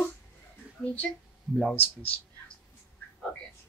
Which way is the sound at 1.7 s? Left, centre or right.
Left.